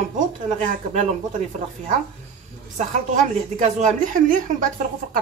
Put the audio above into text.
Lomboute، أنا غير هكا بلا lomboute راني نفرغ فيها، بصح خلطوها مليح، ديكازوها مليح مليح، ومن بعد فرغوا في.